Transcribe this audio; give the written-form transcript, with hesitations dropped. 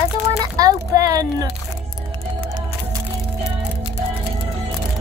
Doesn't want to open.